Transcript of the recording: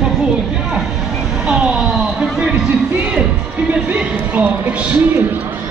Van vorig jaar. Oh, gefeliciteerd. U bent weg. Oh, ik zie het.